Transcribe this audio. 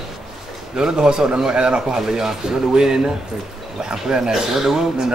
Dowladda hoose oo dhan magaceeda anaa ku hadlayo, aan soo dhaweyneynaa. Waxaan ku leenahay soo dhawow.